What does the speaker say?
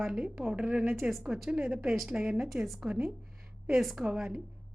Powder అయినా చేసుకోవచ్చు, లేదా పేస్ట్ లాగైనా చేసుకొని వేసుకోవాలి.